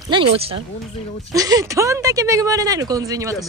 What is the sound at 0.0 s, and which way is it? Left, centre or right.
Speech, centre.